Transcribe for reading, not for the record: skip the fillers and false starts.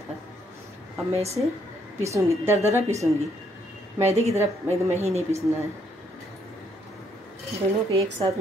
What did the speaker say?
अब मैं इसे पीसूँगी, दरदरा पीसूँगी, मैदे की तरह एकदम ही नहीं पीसना है। दोनों को एक साथ।